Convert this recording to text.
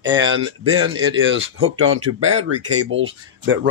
And then it is hooked onto battery cables that